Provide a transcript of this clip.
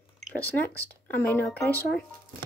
Press next. I mean OK, sorry.